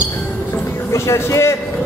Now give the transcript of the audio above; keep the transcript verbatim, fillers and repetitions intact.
Use your shit.